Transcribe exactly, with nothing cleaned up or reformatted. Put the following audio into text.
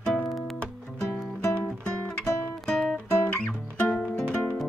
(no speech)